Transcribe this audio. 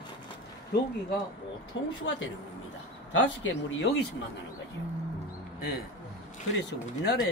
여기가 오통수가 되는 겁니다. 5개 물이 여기서 만나는 거죠. 예. 그래서 우리나라에.